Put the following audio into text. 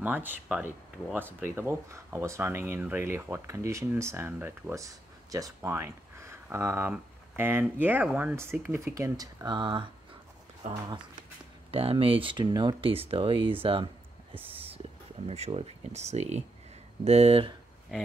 Much, but it was breathable. I was running in really hot conditions and it was just fine. And yeah, one significant damage to notice though is, I'm not sure if you can see there.